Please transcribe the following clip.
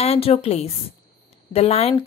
Androcles, The Lion.